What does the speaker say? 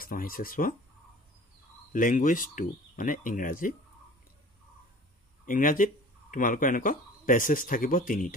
আহিছে চোৱা, লেংগুৱেজ 2 মানে ইংৰাজী। ইংৰাজীত তোমালোকৰ এনেকুৱা পেছেজ থাকিব তিনিটা।